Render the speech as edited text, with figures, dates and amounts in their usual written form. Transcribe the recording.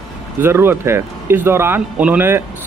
ज़रूरत है। इस दौरान उन्होंने।